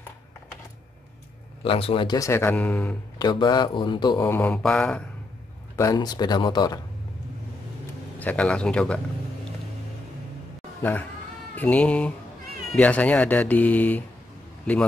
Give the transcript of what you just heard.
Langsung aja saya akan coba untuk memompa ban sepeda motor. Saya akan langsung coba. Nah, ini biasanya ada di 15.